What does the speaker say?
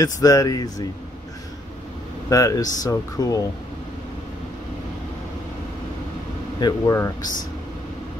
It's that easy. That is so cool. It works.